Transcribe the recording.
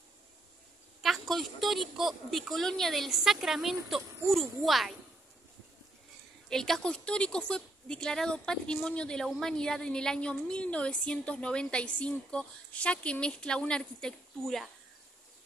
Casco histórico de Colonia del Sacramento, Uruguay. El casco histórico fue declarado Patrimonio de la Humanidad en el año 1995, ya que mezcla una arquitectura.